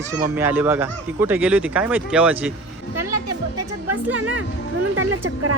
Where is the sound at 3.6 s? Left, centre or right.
Right.